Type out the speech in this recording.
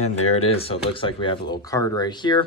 And there it is. So it looks like we have a little card right here.